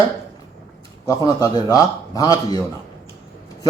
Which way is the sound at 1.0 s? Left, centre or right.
Centre.